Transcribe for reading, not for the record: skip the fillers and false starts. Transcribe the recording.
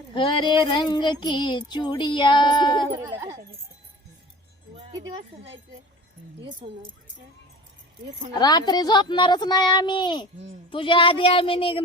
हरे रंग की चुडिया. किती वाजता जायचंय? रात्री झोपणारच नाही आम्ही, तुझ्या आधी आम्ही निघ.